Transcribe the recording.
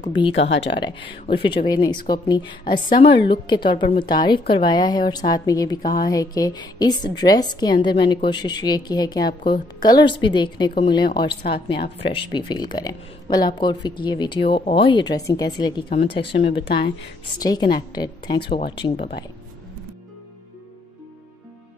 भी कहा जा रहा है। उर्फी जावेद ने इसको अपनी समर लुक के तौर पर मुतारिफ़ करवाया है और साथ में ये भी कहा है कि इस ड्रेस के अंदर मैंने कोशिश ये की है कि आपको कलर्स भी देखने को मिलें और साथ में आप फ्रेश भी फील करें। वेल, आपको उर्फी की ये वीडियो और ये ड्रेसिंग कैसी लगी कमेंट सेक्शन में बताएं। Stay connected. Thanks for watching. Bye bye.